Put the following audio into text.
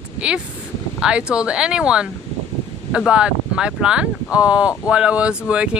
If I told anyone about my plan or what I was working